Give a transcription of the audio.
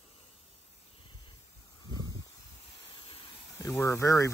They were a very,